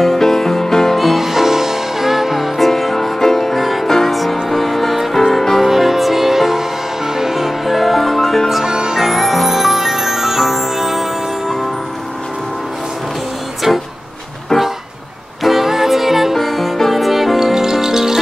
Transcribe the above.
우리 할아버지 돌아가신 그날 마치 이별 잊혔네. 이제 가지란 내 가지를.